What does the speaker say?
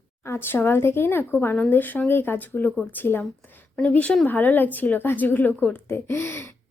আজ সকাল থেকেই না খুব আনন্দের সঙ্গে এই কাজগুলো করছিলাম, মানে ভীষণ ভালো লাগছিল কাজগুলো করতে।